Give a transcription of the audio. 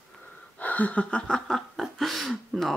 No.